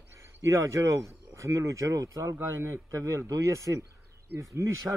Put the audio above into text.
Իրա ջրով, խմելու ջրով ծալկային ենք տվել, դու ես իմ, իսկ մի։